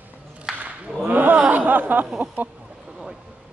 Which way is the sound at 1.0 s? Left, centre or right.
Right.